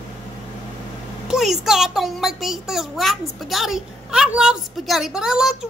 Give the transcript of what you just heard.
Please, God, don't make me eat this rotten spaghetti. I love spaghetti, but it looks